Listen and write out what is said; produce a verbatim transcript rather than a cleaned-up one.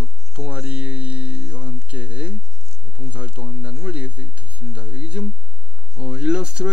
동아리와 함께 봉사활동한다는 걸 얘기 들었습니다. 여기 지금 어, 일러스트로.